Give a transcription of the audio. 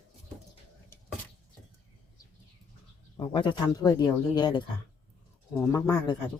บอกว่าจะทำถ้วยเดียวเยอะแยะเลยค่ะ หอมมากๆเลยค่ะทุก